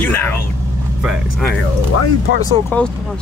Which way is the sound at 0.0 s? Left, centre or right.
Left.